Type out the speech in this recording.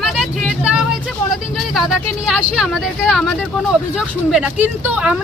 আমাদের থ্রেট দেওয়া হয়েছে, কোনোদিন যদি দাদাকে নিয়ে আসি আমাদেরকে আমাদের কোনো অভিযোগ শুনবে না, কিন্তু আমরা।